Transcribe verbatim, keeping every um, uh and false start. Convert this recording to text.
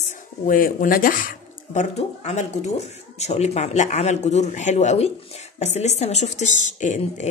ونجح برضو، عمل جذور، مش هقول لك لا عمل جذور حلو قوي، بس لسه ما شفتش.